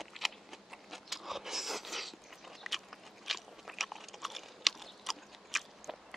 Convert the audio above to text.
(no speech)